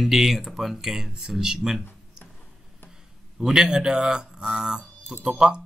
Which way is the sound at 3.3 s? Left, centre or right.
Centre.